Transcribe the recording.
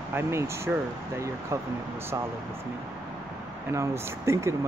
I made sure that your covenant was solid with me. And I was thinking to